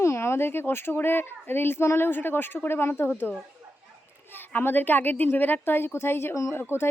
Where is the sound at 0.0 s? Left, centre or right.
Left.